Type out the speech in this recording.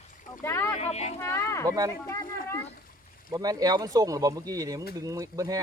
จ้าขอบคุณค่ะ บ่แม่น บ่แม่นแอลมันส่งหรือบ่เมื่อกี้นี่มึงดึงเบิ้นแฮ